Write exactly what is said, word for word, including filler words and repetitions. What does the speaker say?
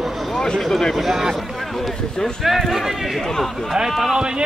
Ej, panowie, nie!